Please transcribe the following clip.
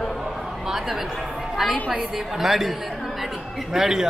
மாதவன் அலைபாயுதே படம் மேடி. மேடி. மேடியா?